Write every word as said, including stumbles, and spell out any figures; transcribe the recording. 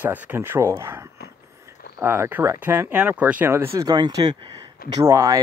Access control. Uh, correct. And, and of course, you know, this is going to drive.